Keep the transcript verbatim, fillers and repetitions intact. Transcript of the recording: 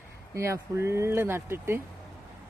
ഞാൻ ഫുള്ള് നട്ടിട്ട്.